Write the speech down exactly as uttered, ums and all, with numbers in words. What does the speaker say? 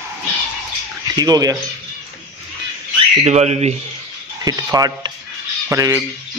ठीक हो गया। ਇਹਦੇ ਬਾਅਦ ਵੀ ਫਿਟ ਫਾਟ और।